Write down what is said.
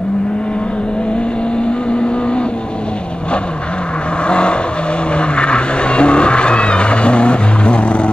(no speech)